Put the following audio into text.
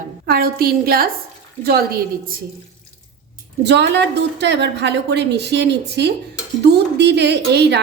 আরও 3 গ্লাস জল দিয়ে দিচ্ছি। জল আর দুধটা এবার ভালো করে মিশিয়ে নিচ্ছি। দুধ দিলে এই